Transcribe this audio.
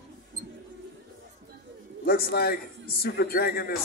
Looks like Super Dragon is.